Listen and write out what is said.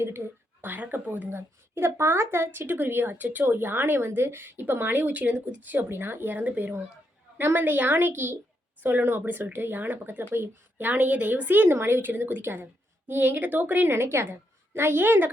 பறக்க போகுதுங்க. இதை பார்த்த சிட்டுக்குருவியோ, அச்சச்சோ யானை வந்து இப்போ மலை உச்சியிலேருந்து குதிச்சு அப்படின்னா இறந்து போயிடும், நம்ம அந்த யானைக்கு சொல்லணும் அப்படின்னு சொல்லிட்டு யானை பக்கத்தில் போய், யானையே தயவுசெய்து இந்த மலை உச்சியிலேருந்து குதிக்காத, நீ என்கிட்ட தோக்குறேன்னு நினைக்காத, நான் ஏன் இந்த